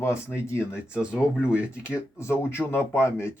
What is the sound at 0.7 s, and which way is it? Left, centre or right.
Speech, centre.